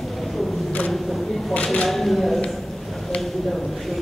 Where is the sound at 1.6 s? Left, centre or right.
Left.